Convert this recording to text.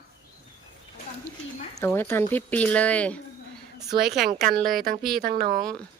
โตให้ทันพี่ปีเลย สวยแข่งกันเลยทั้งพี่ทั้งน้อง